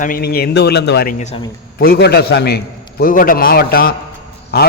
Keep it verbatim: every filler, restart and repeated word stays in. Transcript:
சாமி, நீங்கள் எந்த ஊர்லேருந்து வாரீங்க சாமி? புதுக்கோட்டை சாமி, புதுக்கோட்டை மாவட்டம்.